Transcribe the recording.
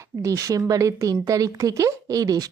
ডিসেম্বরের 3 তারিখ থেকে এই।